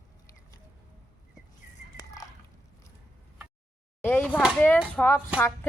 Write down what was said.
এইভাবে সব শাক।